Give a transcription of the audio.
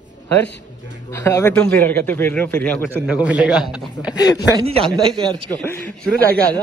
हर्ष, अबे तुम फिर हरकतें फेर रहे हो, फिर यहाँ कुछ सुनने को मिलेगा। मैं नहीं जानता इसे हर्ष को। सूरज आगे आ जा।